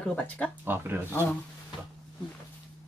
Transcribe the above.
그러고 마칠까? 아, 그래야지. 어.